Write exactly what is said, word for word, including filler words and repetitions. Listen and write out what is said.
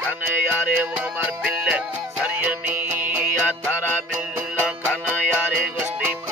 کن یارے عمر بل سریمی یا ترا بل کن یارے گشتی۔